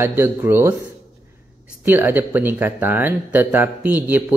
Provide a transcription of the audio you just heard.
Ada growth, still ada peningkatan, tetapi dia